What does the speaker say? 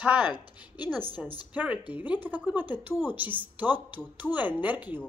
Child, innocence, purity. Vidite kako imate tu čistotu, tu energiju.